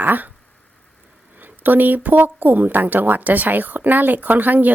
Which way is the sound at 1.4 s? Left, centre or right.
Right.